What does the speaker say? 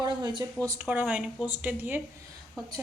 করা হয়েছে, পোস্ট করা হয়নি, পোস্টে দিয়ে হচ্ছে।